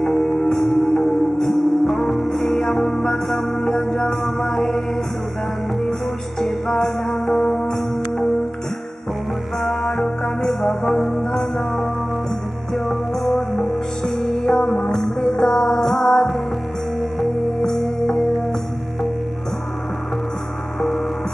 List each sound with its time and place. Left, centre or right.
0.0 s music: centre
0.6 s music: centre
6.4 s music: centre
9.6 s music: centre
14.1 s music: centre